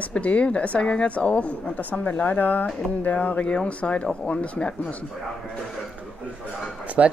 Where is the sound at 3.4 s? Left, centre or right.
Left.